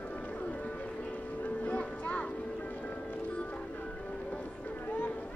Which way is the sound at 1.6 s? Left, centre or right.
Left.